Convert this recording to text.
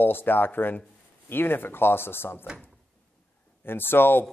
False doctrine, even if it costs us something. And so